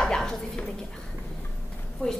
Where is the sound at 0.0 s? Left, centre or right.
Centre.